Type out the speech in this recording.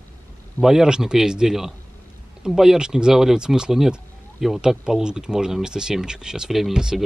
Боярышника есть дерево. Боярышник заваривать смысла нет. Его так полузгать можно вместо семечек. Сейчас времени соберу.